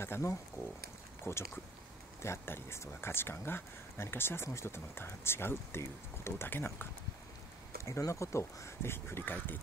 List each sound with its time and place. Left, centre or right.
0.0 s speech: left
8.1 s speech: left